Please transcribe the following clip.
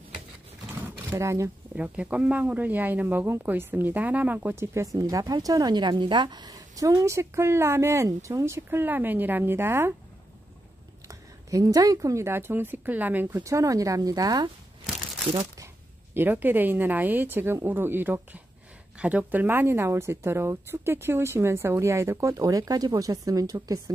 제라늄 이렇게 꽃망울을 이 아이는 머금고 있습니다. 하나만 꽃이 피었습니다. 8,000원이랍니다. 중시클라멘이랍니다. 굉장히 큽니다. 중시클라멘 9,000원이랍니다. 이렇게 돼 있는 아이 지금 이렇게 가족들 많이 나올 수 있도록 춥게 키우시면서 우리 아이들 꽃 오래까지 보셨으면 좋겠습니다.